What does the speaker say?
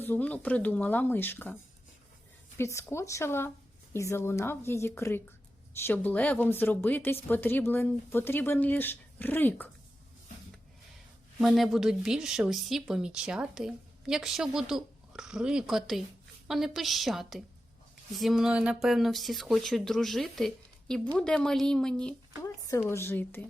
Розумну придумала мишка. Підскочила, і залунав її крик. Щоб левом зробитись, потрібен лиш рик. Мене будуть більше усі помічати, якщо буду рикати, а не пищати. Зі мною, напевно, всі схочуть дружити, і буде малій мені весело жити.